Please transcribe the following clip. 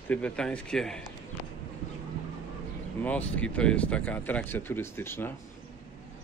Tybetańskie mostki to jest taka atrakcja turystyczna.